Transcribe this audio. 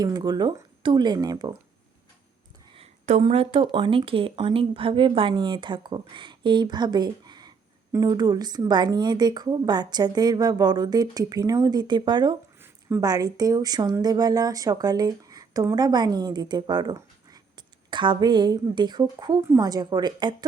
ডিমগুলো তুলে নেব। তোমরা তো অনেকে অনেকভাবে বানিয়ে থাকো, এইভাবে নুডলস বানিয়ে দেখো, বাচ্চাদের বা বড়দের টিফিনেও দিতে পারো, বাড়িতেও সন্ধেবেলা সকালে তোমরা বানিয়ে দিতে পারো। খাবে দেখো খুব মজা করে। এত।